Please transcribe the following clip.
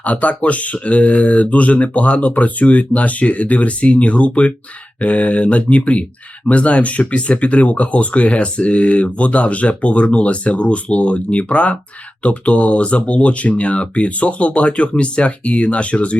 А також дуже непогано працюють наші диверсійні групи на Дніпрі. Ми знаємо, що після підриву Каховської ГЕС вода вже повернулася в русло Дніпра, тобто заболочення підсохло в багатьох місцях, і наші розвідники.